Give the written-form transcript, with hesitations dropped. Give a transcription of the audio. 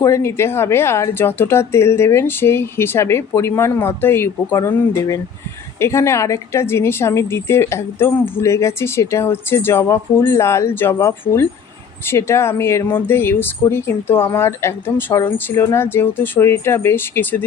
করে নিতে হবে। আর যতটা তেল দেবেন সেই হিসাবে পরিমাণ মতো এই উপকরণ দেবেন। এখানে আরেকটা জিনিস আমি দিতে একদম ভুলে গেছি, সেটা হচ্ছে জবা ফুল, লাল জবা ফুল। সেটা আমি এর মধ্যে ইউজ করি, কিন্তু আমার একদম স্মরণ ছিল না, যেহেতু শরীরটা বেশ কিছুদিন।